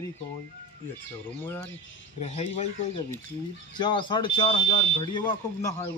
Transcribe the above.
कोई। ये अच्छा रो यार। अरे है ही भाई कोई जब चीज 4-4.5 हजार घड़ी वा खूब नहाए।